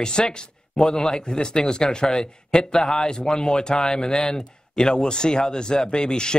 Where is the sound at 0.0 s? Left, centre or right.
Left.